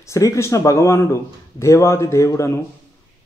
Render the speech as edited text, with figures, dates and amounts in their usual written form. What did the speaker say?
శ్రీకృష్ణ భగవానుడు దేవాది దేవుడను.